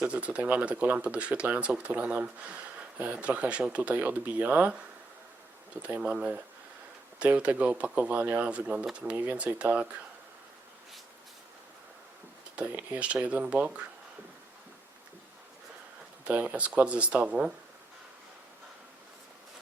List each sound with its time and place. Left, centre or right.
0.0 s speech: centre
6.0 s speech: centre
12.5 s speech: right
16.2 s speech: centre